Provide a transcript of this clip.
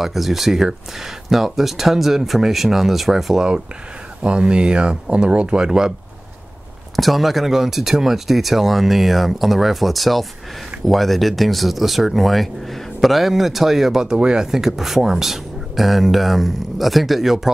As you see here. Now, there's tons of information on this rifle out on the World Wide Web, so I'm not going to go into too much detail on the rifle itself, why they did things a certain way, but I am going to tell you about the way I think it performs, and I think that you'll